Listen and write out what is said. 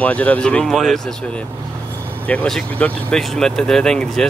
Macera bizi bekliyor, Durum vahim. Size söyleyeyim. Yaklaşık bir 400-500 metre dereden gideceğiz.